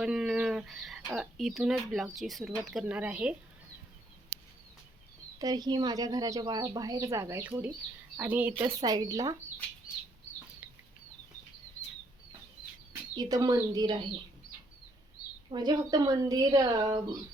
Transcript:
पण इथूनच ब्लॉगची सुरुवात करणार आहे. तर ही माझ्या घराच्या बाहेर जागा आहे थोडी आणि इथं साईडला इथं मंदिर आहे. म्हणजे फक्त मंदिर.